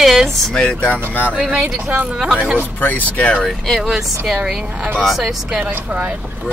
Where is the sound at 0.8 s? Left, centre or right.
Left.